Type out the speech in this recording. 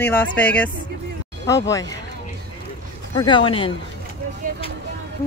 Las Vegas. Oh boy, we're going in.